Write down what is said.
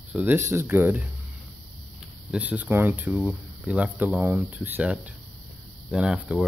So this is good. This is going to be left alone to set. Then afterwards.